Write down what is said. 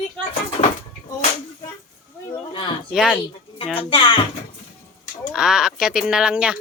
Yan. Yan. Aakyatin na lang niya.